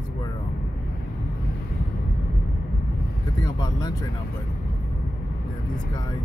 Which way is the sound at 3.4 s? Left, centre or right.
Centre.